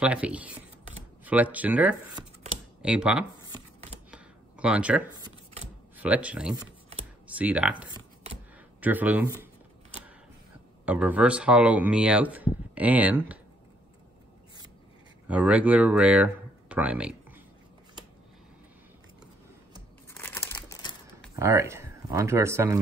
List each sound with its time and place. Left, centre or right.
0.0 s speech: centre
3.3 s a sound: centre
4.1 s a sound: centre
5.9 s speech: centre
8.8 s speech: centre
10.9 s speech: centre
15.2 s speech: centre
20.1 s crumpling: centre
21.4 s speech: centre